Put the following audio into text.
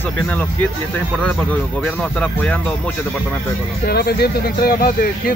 Vienen los kits y esto es importante porque el gobierno va a estar apoyando mucho el departamento de Colón. Quedará pendiente una entrega más de kits.